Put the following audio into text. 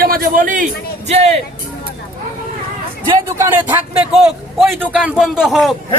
মাঝে বলি যে যে দোকানে থাকবে কোক ওই দোকান বন্ধ হোক।